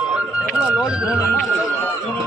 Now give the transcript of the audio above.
எவ்வளோ லோடு.